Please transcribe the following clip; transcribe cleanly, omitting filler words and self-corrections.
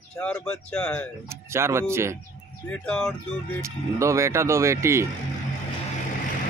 चार बच्चा है। चार बच्चे। बेटा और दो बेटी। दो बेटा दो बेटी।